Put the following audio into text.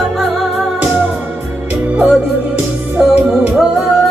어디서.